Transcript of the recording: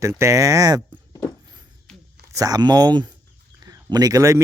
ตั้งแต่ 3 โมง มื้อนี้ก็เลยม